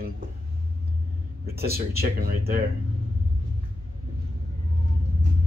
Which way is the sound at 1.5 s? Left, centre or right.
Right.